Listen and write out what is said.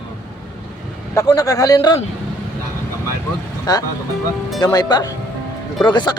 Dako na kag halin ron. Gamay po. Ha? Gamay pa. Gamay pa? Pero gasaka.